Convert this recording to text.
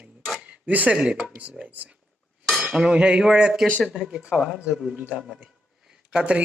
विसरले मी भिजवायचं. आणि ह्या हिवाळ्यात केशर धागे खावा जरूर दुधामध्ये, का तर.